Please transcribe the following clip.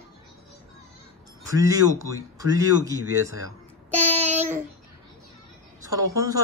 불리우기 위해서요. 땡. 서로 혼선.